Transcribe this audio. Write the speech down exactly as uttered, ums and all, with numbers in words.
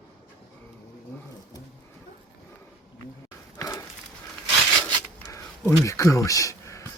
어이, 미끄러워, 씨.